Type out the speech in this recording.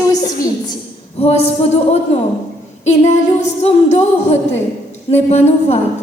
У світі, Господу одному, і над людством довго ти не панувати.